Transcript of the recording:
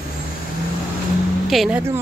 كاين هاد.